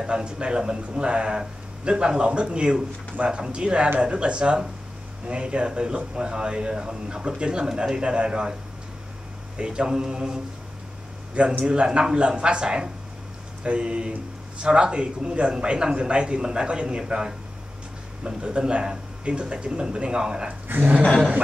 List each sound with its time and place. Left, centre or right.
0.0 s speech: right
9.6 s speech: right
11.6 s speech: right
20.6 s a sound: right